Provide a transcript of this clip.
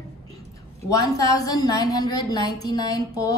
1,999 po.